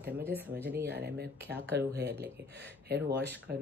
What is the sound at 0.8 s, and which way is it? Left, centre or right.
Speech, right.